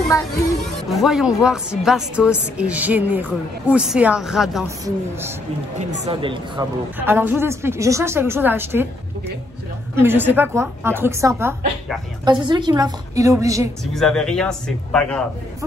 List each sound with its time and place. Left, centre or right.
0.1 s speech: centre
0.8 s a woman's voice: centre
5.8 s a woman's voice: right
9.9 s a woman's voice: centre
13.9 s a woman's voice: centre